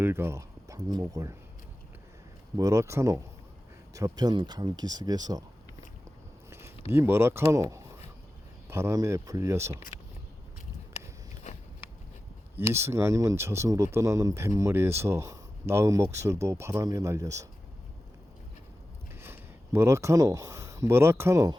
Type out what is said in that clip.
벌과 방목을. 뭐라카노 저편 강기슭에서 니 뭐라카노 바람에 불려서 이승 아니면 저승으로 떠나는 뱃머리에서 나의 목소리도 바람에 날려서. 뭐라카노 뭐라카노.